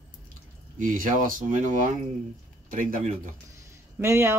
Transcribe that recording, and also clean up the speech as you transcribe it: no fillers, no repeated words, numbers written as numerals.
Y ya más o menos van 30 minutos. Media.